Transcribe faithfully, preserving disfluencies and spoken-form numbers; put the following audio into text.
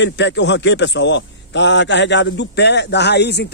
Aquele pé que eu arranquei, pessoal, ó. Tá carregado do pé, da raiz, então.